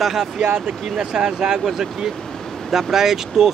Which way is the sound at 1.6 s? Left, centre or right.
Centre.